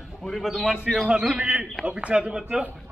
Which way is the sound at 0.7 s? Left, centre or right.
Centre.